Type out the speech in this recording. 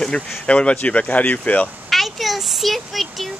And what about you, Becca? How do you feel? I feel super duper.